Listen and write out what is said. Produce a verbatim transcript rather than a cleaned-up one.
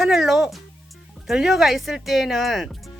하늘로 들려가 있을 때에는.